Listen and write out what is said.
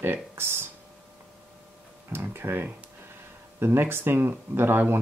X. Okay, the next thing that I want